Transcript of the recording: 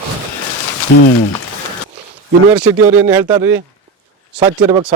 University ಅವ್ರು ಏನು ಹೇಳ್ತಾರ್ರಿ? ಸ್ವಚ್ಛ ಇರ್ಬೇಕು.